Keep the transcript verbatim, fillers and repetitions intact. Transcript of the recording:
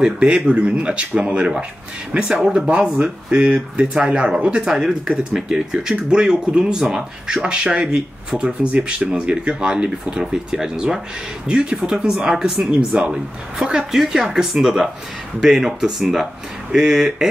Ve B bölümünün açıklamaları var. Mesela orada bazı e, detaylar var. O detaylara dikkat etmek gerekiyor. Çünkü burayı okuduğunuz zaman şu aşağıya bir fotoğrafınızı yapıştırmanız gerekiyor. Haliyle bir fotoğrafa ihtiyacınız var. Diyor ki fotoğrafınızın arkasını imzalayın. Fakat diyor ki arkasında da B noktasında e,